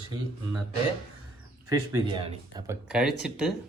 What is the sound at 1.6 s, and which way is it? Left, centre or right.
Speech, centre.